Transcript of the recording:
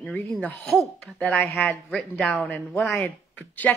And reading the hope that I had written down and what I had projected.